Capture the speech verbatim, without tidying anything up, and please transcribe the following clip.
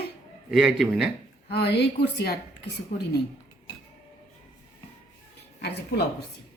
এই আইটেমই না? হ্যাঁ, এই করছি, আর কিছু করি নাই। আর যে পোলাও করছি।